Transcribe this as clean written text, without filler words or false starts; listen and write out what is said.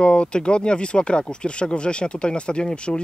Tygodnia Wisła Kraków 1 września tutaj na stadionie przy ulicy.